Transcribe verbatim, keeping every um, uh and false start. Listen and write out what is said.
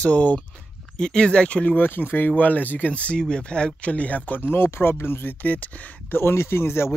So it is actually working very well. As you can see, we have actually have got no problems with it. The only thing is that